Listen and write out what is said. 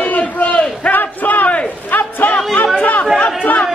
Up top! Up top! Up top! Up top!